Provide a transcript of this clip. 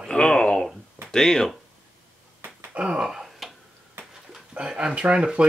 Oh, damn. Oh. I'm trying to play